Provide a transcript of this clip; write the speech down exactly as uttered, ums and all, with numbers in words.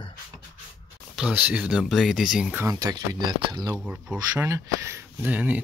Plus, if the blade is in contact with that lower portion, then it